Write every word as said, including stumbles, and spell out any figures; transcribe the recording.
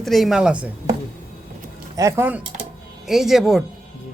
এই মাল আছে। এখন এই যে বোর্ড।